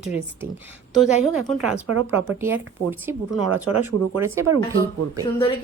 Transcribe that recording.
Interesting. তো যাই হোক, এখন transfer of property act পড়ছি। বুটু নড়াচড়া শুরু করেছে, এবার উঠেই পড়বে। সুন্দরী।